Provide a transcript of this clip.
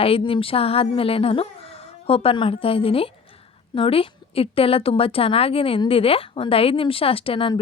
5 ನಿಮಿಷ ಆದಮೇಲೆ ನಾನು ಓಪನ್ ಮಾಡ್ತಾಯಿದ್ದೀನಿ. ನೋಡಿ, ಹಿಟ್ಟೆಲ್ಲ ತುಂಬ ಚೆನ್ನಾಗಿ ನೆಂದಿದೆ. ಒಂದು 5 ನಿಮಿಷ ಅಷ್ಟೇ ನಾನು.